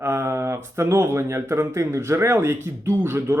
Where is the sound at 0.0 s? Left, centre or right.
Right.